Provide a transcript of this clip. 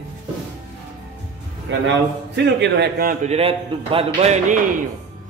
Canal Sinuquinha do Recanto, direto do Bar do Baianinho.